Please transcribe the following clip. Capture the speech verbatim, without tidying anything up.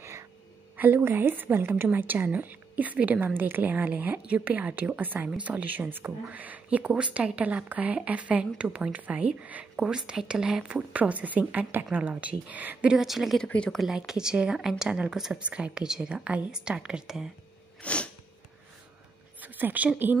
Hello guys, welcome to my channel. इस video में हम देख लेने वाले हैं U P R T O assignment solutions को। ये कोर्स टाइटल आपका है F N two point five, course title है food processing and technology. Video अच्छी लगी तो वीडियो को लाइक कीजिएगा एंड चैनल को सब्सक्राइब कीजिएगा। आइए स्टार्ट करते हैं। So section A.